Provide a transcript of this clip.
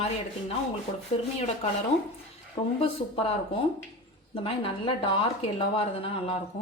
மாதிரி எடுத்திங்கன்னா உங்களோட ஃபிர்னியோட கலரும் ரொம்ப சூப்பராக இருக்கும். இந்த மாதிரி நல்லா டார்க் எல்லோவாக இருந்ததுன்னா நல்லாயிருக்கும்.